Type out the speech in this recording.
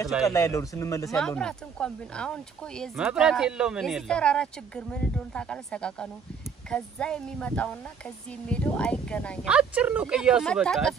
ቀን ላይ ያለውን ስንመለስ ያለውን ነው። መብራት እንኳን አሁን እኮ የዚህ መብራት የለው ምን የለው። የዚህ ተራራ ችግር ምን እንደሆነ ታውቃለህ? ሰቀቀኑ ከዛ የሚመጣውና ከዚህ የሚሄደው አይገናኝም። አጭር ነው ቅያሱ በቃ። መታጠፍ።